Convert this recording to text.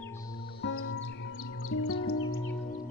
(no speech)